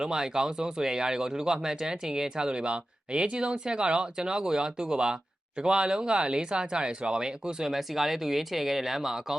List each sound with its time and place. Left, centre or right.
0.0 s speech: centre
7.8 s speech: centre